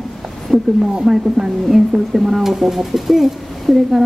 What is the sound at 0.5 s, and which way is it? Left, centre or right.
Speech, centre.